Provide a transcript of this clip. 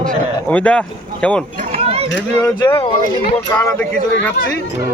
অমিতদা কেমন? হেভি হয়েছে, অনেকদিন পর কারাতে খিচুড়ি খাচ্ছি।